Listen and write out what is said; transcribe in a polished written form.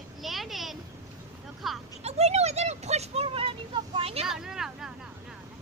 Landon, no cock. Oh, wait, no, and then it'll push forward and you go flying out. No.